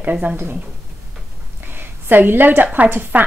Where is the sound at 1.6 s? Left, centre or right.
Right.